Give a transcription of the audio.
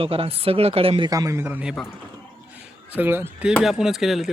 करा. सगळं कड्यामध्ये काम आहे मित्रांनो. हे बघा, सगळं ते बी आपणच केलेलं आहे. ते.